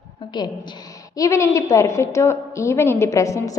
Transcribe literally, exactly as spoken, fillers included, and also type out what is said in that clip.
Okay, even in the perfect even in the presence.